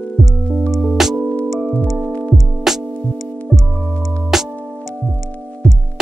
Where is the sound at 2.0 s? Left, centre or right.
Left.